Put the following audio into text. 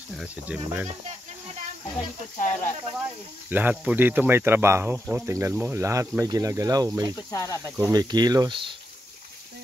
Ayan, si Jimwell. Asan yung kutsara? Lahat po dito may trabaho. Oh, tingnan mo. Lahat may ginagalaw, may Kutsara ba dyan? kumikilos.